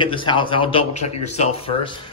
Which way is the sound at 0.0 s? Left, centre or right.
Centre.